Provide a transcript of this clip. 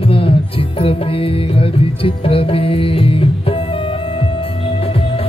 నా చిత్రమే అది చిత్రమే.